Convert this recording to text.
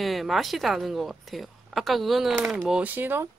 맛이 다른 것 같아요. 아까 그거는 뭐 시럽?